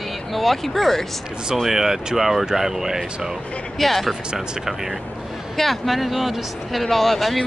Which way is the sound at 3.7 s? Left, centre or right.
Centre.